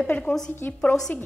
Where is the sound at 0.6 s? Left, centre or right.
Left.